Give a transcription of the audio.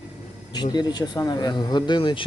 4 часа, наверное. Години.